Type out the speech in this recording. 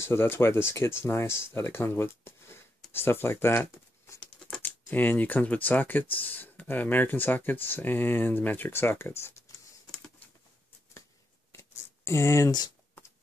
So that's why this kit's nice, that it comes with stuff like that. And it comes with sockets, American sockets and metric sockets. And